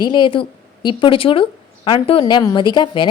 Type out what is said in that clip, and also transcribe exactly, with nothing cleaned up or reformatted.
లేదు. ఇప్పుడు చూడు అంటూ నెమ్మదిగా వెనక్కి.